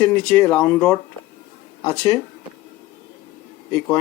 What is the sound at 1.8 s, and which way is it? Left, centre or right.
Speech, centre.